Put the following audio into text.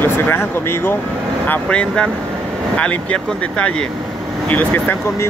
Los que trabajan conmigo aprendan a limpiar con detalle y los que están conmigo.